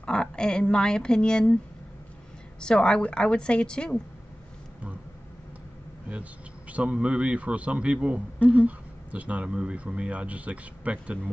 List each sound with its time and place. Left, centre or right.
0.0 s a woman's voice: centre
2.6 s a woman's voice: centre
6.7 s speech: centre